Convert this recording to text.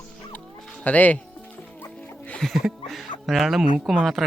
അതെ, ഒരാളുടെ മൂക്ക് മാത്രമേ.